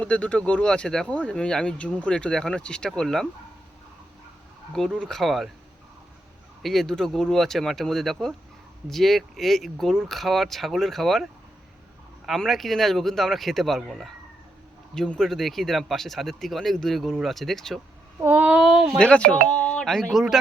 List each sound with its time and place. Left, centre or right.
0.0 s speech: centre
4.9 s speech: centre
6.6 s speech: centre
18.3 s a sound: centre
18.9 s speech: centre